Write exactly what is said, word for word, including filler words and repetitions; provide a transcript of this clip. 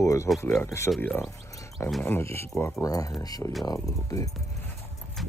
Hopefully I can show y'all. I'm, I'm gonna just walk around here and show y'all a little bit.